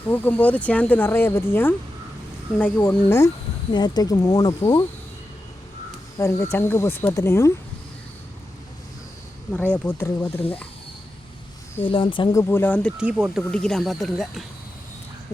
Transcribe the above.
பூக்கும்போது சேர்ந்து நிறைய விரியும். இன்றைக்கி ஒன்று, நேற்றைக்கு 3 பூ. பாருங்க, சங்கு புஷ்பத்துலேயும் நிறைய பூத்துருக்கு பார்த்துருங்க. இதில் வந்து சங்கு பூவில் வந்து டீ போட்டு குடிக்கலாம் பார்த்துருங்க.